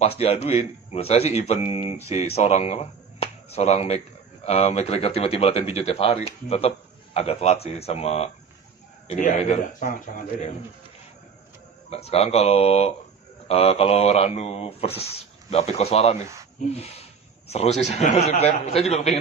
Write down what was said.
Pas diaduin, menurut saya sih even si seorang McGregor tiba-tiba latihan tinju tiap hari, tetap agak telat sih sama ini Mayweather. Iya, beda, sangat sangat beda. Nah, sekarang kalau Ranu versus David Koswara nih, seru sih. Saya juga kepingin.